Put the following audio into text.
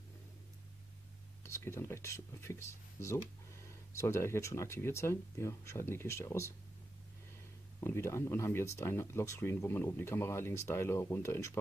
Das geht dann recht fix. So, sollte eigentlich jetzt schon aktiviert sein. Wir schalten die Kiste aus und wieder an und haben jetzt ein Lockscreen, wo man oben die Kamera, links Dialer, runter.